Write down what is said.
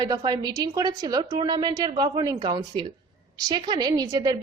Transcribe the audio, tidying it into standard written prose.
দফায় মিটিং করেছিল টুর্নামেন্টের গভর্নিং কাউন্সিল। সেখানে নিজেদের।